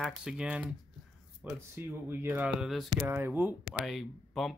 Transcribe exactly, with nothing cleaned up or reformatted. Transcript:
Packs again. Let's see what we get out of this guy. Whoop, I bumped.